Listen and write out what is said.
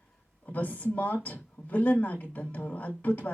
ಒಬ್ಬ smart villain ಆಗಿದ್ದಂಥವ್ರು, ಅದ್ಭುತವಾದ.